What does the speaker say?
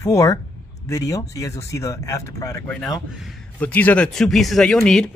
Before video, so you guys will see the after product right now. But these are the two pieces that you'll need.